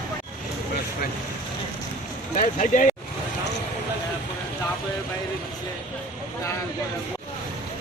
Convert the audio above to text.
তারপরে বাইরে দিছে, তারপরে।